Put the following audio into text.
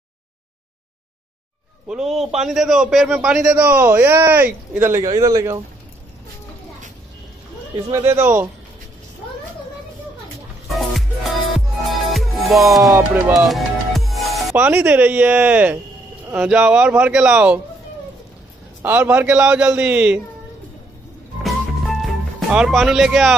बोलो पानी दे दो, पैर में पानी दे दो। ये इधर लेके आओ, इधर लेके आओ, इसमें दे दो। बाप रे बाप, पानी दे रही है। जाओ और भर के लाओ, और भर के लाओ जल्दी, और पानी लेके आओ।